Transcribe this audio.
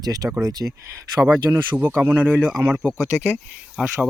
চেষ্টা করেছি। সবার জন্য শুভকামনা রইল আমার পক্ষ থেকে। আর সবাই।